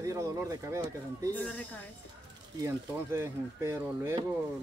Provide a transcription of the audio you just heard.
Era dolor de cabeza que sentía. Dolor de cabeza. Y entonces, pero luego.